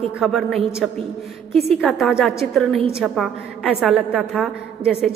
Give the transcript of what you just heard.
की खबर नहीं छपी, किसी का ताज़ा चित्र नहीं छपा। ऐसा लगता था जैसे।